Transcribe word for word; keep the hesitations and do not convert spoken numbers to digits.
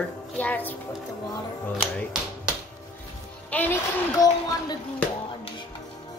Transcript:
Yeah, let's put the water. All right. And it can go on the garage.